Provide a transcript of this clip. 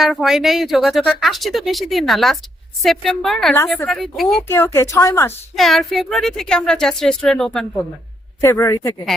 আর হয় নাই যোগাযোগ। আসছি তো বেশি দিন না, লাস্ট সেপ্টেম্বর আর ফেব্রুয়ারি। ওকে ওকে, 6 মাস। হ্যাঁ, আর ফেব্রুয়ারি থেকে আমরা just restaurant open করলাম। ফেব্রুয়ারি থেকে। হ্যাঁ।